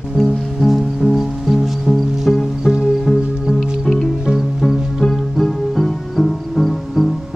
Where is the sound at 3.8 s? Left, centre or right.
Centre.